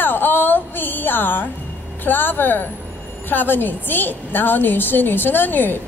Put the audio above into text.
Clover，Clover，Clover 女姬，然后女是女生的女。